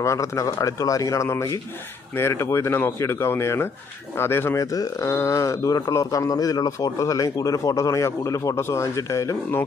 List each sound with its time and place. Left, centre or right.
0.0 s speech: left
4.6 s speech: left